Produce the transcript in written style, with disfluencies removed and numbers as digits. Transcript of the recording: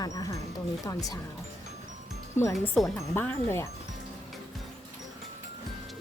านอาหารตรงนี้ตอนเช้า เหมือนสวนหลังบ้านเลยอะ